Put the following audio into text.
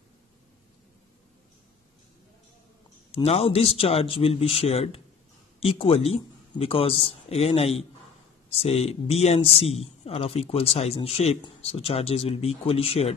Now this charge will be shared equally, because again I say B and C are of equal size and shape, so charges will be equally shared.